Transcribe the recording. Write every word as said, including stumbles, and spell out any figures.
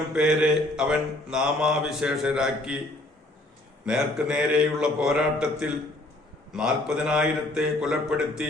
പേരെ അവൻ നാമാവശേഷരാക്കി. നേർക്കുനേരെയുള്ള പോരാട്ടത്തിൽ നാൽപ്പതിനായിരത്തെ കൊലപ്പെടുത്തി.